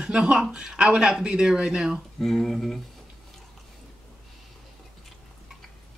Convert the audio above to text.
No, I would have to be there right now. Mm-hmm.